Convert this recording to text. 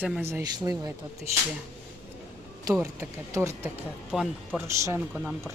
Це ми зайшли в этот іще. Тортики, тортики. Пан Порошенко нам.